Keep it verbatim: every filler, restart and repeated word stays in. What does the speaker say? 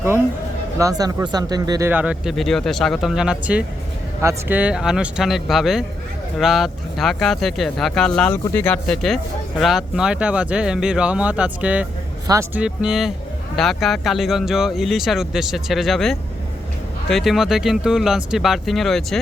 আলাইকুম, launch and cruise হান্টিং বিডির আরও একটি ভিডিওতে স্বাগতম জানাচ্ছি। আজকে আনুষ্ঠানিকভাবে রাত ঢাকা থেকে, ঢাকা লালকুঠি ঘাট থেকে রাত নয়টা বাজে এমভি রহমত আজকে ফার্স্ট ট্রিপ নিয়ে ঢাকা কালীগঞ্জ ইলিশার উদ্দেশ্যে ছেড়ে যাবে। তো ইতিমধ্যে কিন্তু লঞ্চটি বার্থিংয়ে রয়েছে।